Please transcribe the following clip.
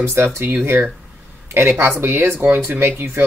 Stuff to you here. And it possibly is going to make you feel